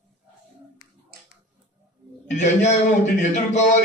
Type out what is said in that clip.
ఇది అన్యాయము, దీన్ని ఎదుర్కోవాలి.